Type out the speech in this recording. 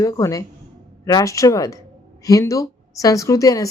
યુવકોને રાષ્ટ્રવાદ, હિન્દુ સંસ્કૃતિ અને